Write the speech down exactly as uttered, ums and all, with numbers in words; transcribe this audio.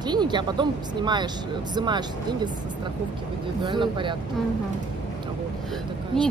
Клинике, а потом снимаешь, взимаешь деньги со страховки в индивидуальном порядке. Угу. Вот такая.